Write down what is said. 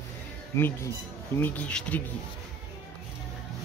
Migi, migi, sztrigi.